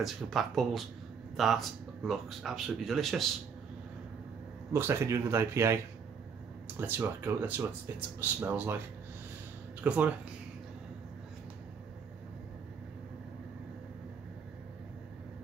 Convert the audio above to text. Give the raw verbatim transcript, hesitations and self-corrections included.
Second pack bubbles. That looks absolutely delicious. Looks like a New England I P A. Let's see what go. Let's see what it smells like. Let's go for it.